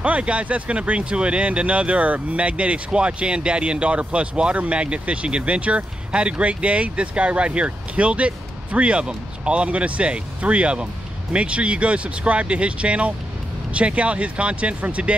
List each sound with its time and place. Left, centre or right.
0.0 s speech: right